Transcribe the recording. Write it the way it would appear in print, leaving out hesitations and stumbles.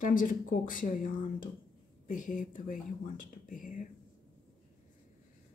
Sometimes you have to coax your yarn to behave the way you want it to behave.